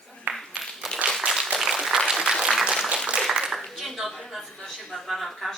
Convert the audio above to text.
Dzień dobry, nazywam się Barbara.